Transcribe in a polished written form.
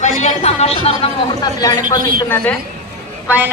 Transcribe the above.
വലിയ സന്തോഷം നിറഞ്ഞ മുഹൂർത്തത്തിലാണ് ഇപ്പോൾ നിൽക്കുന്നത്.